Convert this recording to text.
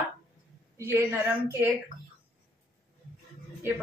ये नरम केक, ये।